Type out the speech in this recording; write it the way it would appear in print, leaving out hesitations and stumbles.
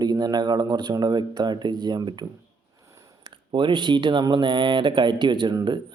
പിടിക്കുന്നതിനേക്കാളും കുറച്ചും കൂടെ വ്യക്തമായിട്ട് ചെയ്യാൻ പറ്റും. ഒരു ഷീറ്റ് നമ്മൾ നേരെ കയറ്റി വെച്ചിട്ടുണ്ട്.